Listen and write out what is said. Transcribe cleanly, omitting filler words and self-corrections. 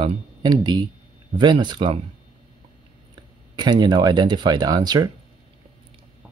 And D. Venus clam. Can you now identify the answer?